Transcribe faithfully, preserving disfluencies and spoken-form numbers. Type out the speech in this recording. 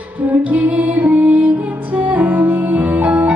For giving it to me.